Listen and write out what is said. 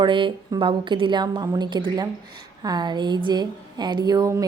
পরে বাবুকে দিলাম, মামুনিকে দিলাম। আর এই যে অ্যারিও।